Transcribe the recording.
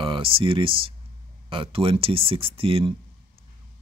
Series 2016.